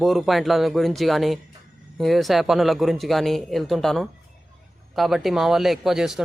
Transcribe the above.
Bore పాయింట్ల గురించి కానీ, వ్యవసాయ పనుల గురించి కానీ వెళ్తుంటాను. కాబట్టి మా వాళ్ళే ఎక్కువ చేస్తుంటారు.